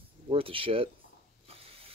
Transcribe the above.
Worth a shit.